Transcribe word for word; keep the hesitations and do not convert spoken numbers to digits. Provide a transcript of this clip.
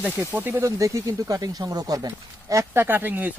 দেখে প্রতিবেদন দেখে কিন্তু কাটিং সংগ্রহ করবেন। একটা কাটিং।